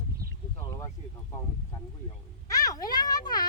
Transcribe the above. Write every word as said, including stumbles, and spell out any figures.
ไม่ต้องแล้วว่าซื้อข้าวกล่องฉันผู้เดียว อ้าวเวลาเขาถาม